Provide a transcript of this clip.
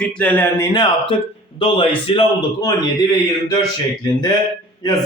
Kütlelerini ne yaptık? Dolayısıyla bulduk. 17 ve 24 şeklinde yazalım.